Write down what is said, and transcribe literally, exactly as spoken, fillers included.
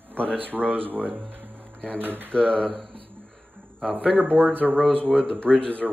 But it's rosewood. And the, the uh, fingerboards are rosewood, the bridges are